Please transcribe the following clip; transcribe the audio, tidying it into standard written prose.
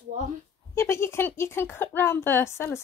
One. Yeah, but you can cut round the sellotape.